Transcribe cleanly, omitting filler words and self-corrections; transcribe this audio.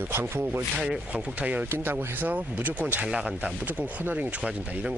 광폭 타이어를 낀다고 해서 무조건 잘 나간다, 무조건 코너링이 좋아진다, 이런.